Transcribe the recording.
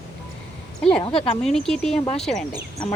അല്ലേ? നമുക്ക് കമ്മ്യൂണിക്കേറ്റ് ചെയ്യാൻ ഭാഷ വേണ്ടേ? നമ്മൾ.